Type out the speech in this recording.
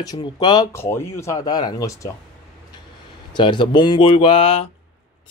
중국과 거의 유사하다라는 것이죠. 자, 그래서 몽골과